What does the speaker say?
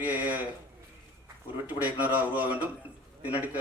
ஒரு வெற்றிப்பட இயக்குனராக உருவாக வேண்டும். இது நடித்த.